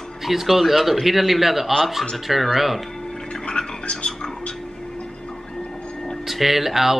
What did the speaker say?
He's going the other. He doesn't even have the option to turn around. Yli 10-tuntisen sukelluksen. 10 hours.